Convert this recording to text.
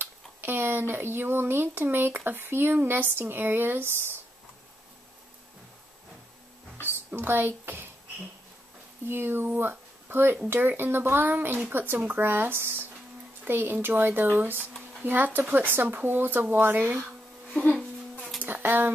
And you will need to make a few nesting areas. Like you put dirt in the bottom and you put some grass. They enjoy those. You have to put some pools of water.